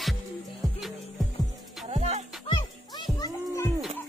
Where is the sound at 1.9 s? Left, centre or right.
Right.